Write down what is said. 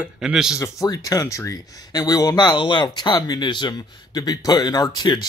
And this is a free country, and we will not allow communism to be put in our kids'